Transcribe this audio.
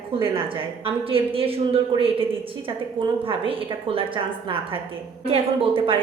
খুলে না যায়। আমি টেপ দিয়ে সুন্দর করে এঁটে দিচ্ছি যাতে কোনোভাবেই এটা খোলার চান্স না থাকে। এখন বলতে পারে।